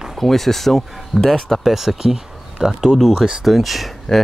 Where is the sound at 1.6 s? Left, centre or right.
Centre.